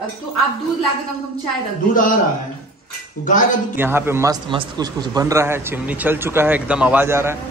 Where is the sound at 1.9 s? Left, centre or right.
Left.